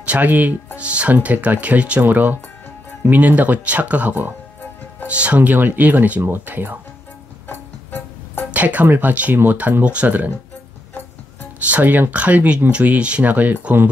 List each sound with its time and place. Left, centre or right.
0.0 s speech: right
7.4 s music: left
8.5 s speech: right
11.7 s speech: right